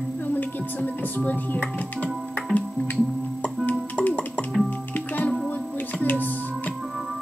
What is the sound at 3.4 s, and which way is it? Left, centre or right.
Music, left.